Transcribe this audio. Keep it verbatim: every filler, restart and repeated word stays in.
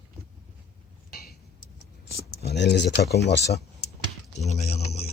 Yani elinizde takım varsa deneme yanılma.